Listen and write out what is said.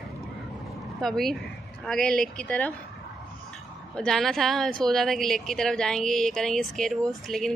तो अभी आ गए लेक की तरफ, और जाना था, सोचा था कि लेक की तरफ जाएंगे, ये करेंगे स्केट वो, लेकिन।